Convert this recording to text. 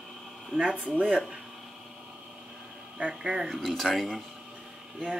And that's lit. Back there. The little tiny one? Yeah.